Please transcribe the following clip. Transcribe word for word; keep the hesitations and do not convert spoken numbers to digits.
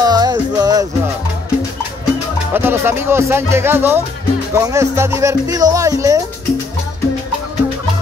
Eso, eso. Bueno, los amigos han llegado con este divertido baile.